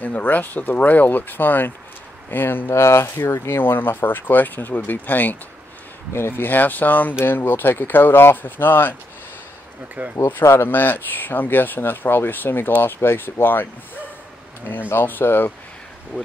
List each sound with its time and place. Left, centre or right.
0.0 s speech: left
2.7 s speech: left
3.4 s speech: left
6.1 s speech: left
10.0 s speech: right
10.4 s speech: left
14.9 s speech: left